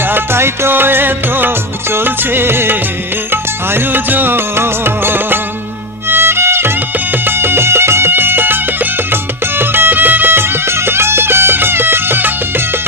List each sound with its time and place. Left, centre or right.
0.0 s music: right